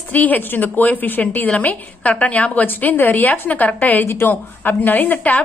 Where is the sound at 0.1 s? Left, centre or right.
Left.